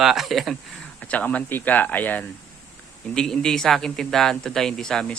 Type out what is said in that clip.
Ayan. At saka mantika, ayan. Hindi sa akin tindahan to dahil hindi sa amin.